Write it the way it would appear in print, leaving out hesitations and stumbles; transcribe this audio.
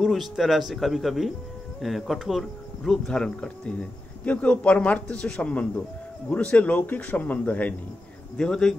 गुरु इस तरह से कभी कभी कठोर रूप धारण करते हैं, क्योंकि वो परमार्थ से संबंध, गुरु से लौकिक संबंध है नहीं। देहोदय।